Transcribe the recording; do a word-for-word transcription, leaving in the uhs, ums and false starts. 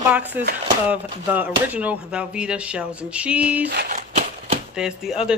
Boxes of the original Velveeta shells and cheese. There's the other.